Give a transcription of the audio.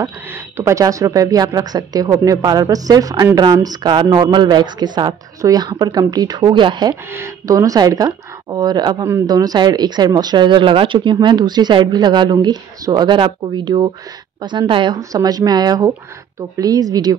तो 50 रुपये भी आप रख सकते हो अपने पार्लर पर, सिर्फ अंडरआर्म्स का नॉर्मल वैक्स के साथ। सो यहाँ पर कंप्लीट हो गया है दोनों साइड का। और अब हम दोनों साइड, एक साइड मॉइस्चराइज़र लगा चुकी हूँ मैं, दूसरी साइड भी लगा लूँगी। सो अगर आपको वीडियो पसंद आया हो, समझ में आया हो, तो प्लीज़ वीडियो।